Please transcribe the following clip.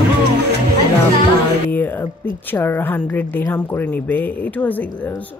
ওরা পার পিকচার 100 দিরহাম করে নিবে। It was.